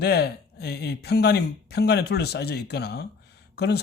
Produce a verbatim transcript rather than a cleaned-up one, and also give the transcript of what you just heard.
이 편관이 편관에 둘러싸여 있거나 그런.